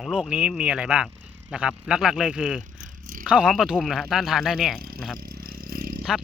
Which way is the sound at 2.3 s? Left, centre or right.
Right.